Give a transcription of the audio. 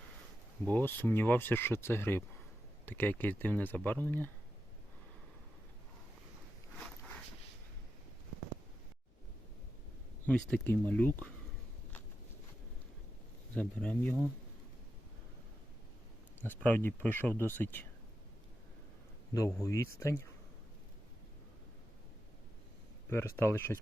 Бо сумнівався, що це гриб. Таке якесь дивне забарвлення. Ось такий малюк. Заберемо його. Насправді пройшов досить довгу відстань. Перестали щось.